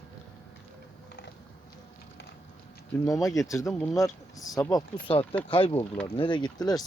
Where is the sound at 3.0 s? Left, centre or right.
Centre.